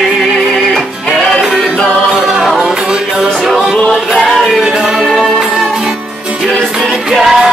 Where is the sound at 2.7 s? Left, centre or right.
Centre.